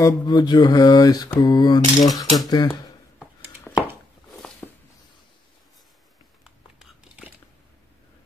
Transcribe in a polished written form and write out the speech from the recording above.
अब जो है इसको अनबॉक्स करते हैं।